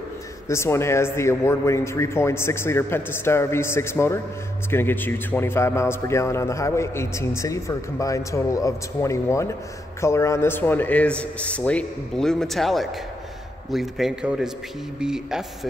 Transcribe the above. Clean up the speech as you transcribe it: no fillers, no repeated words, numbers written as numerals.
This one has the award-winning 3.6 liter Pentastar V6 motor. It's going to get you 25 miles per gallon on the highway, 18 city for a combined total of 21. Color on this one is slate blue metallic. I believe the paint code is PBF.